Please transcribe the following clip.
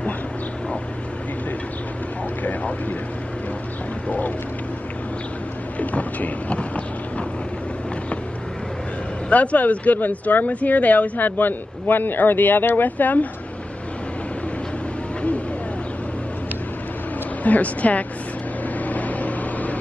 Oh, eat it. Okay, I'll eat it. You know, time to go out. Change. That's why it was good when Storm was here. They always had one or the other with them. There's Tex.